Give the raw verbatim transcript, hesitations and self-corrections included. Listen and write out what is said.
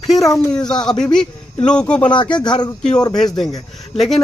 फिर हम अभी भी लोगों को बना के घर की ओर भेज देंगे। लेकिन।